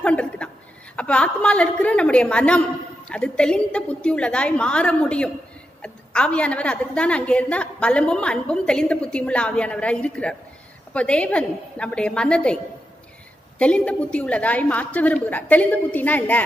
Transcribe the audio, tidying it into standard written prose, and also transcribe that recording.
பண்றதுக்கு தான். அப்ப ஆத்மால இருக்கிற நம்முடைய மனம் அது தெளிந்த புத்தி உள்ளதாய் மாற முடியும். ஆவியானவர் அதுக்கு தான் அங்கே இருந்தா பலமும் அன்பும் தெளிந்த புத்தியும் உள்ள ஆவியானவராய் இருக்கிறார். அப்போ தேவன் நம்முடைய மனதை தெளிந்த புத்தி உள்ளதாய் மாற்ற விரும்புகிறார். தெளிந்த புத்தினா என்ன?